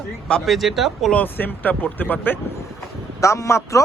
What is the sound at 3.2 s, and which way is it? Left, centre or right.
Speech, left.